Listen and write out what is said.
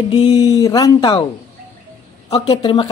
Di Rantau. Oke, terima